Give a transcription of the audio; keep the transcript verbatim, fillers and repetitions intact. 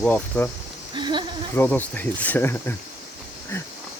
Bu hafta Rodos'tayız.